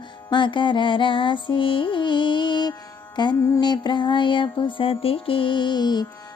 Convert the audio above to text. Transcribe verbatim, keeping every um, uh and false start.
మకర రాశి కన్నె ప్రాయపు సతికి.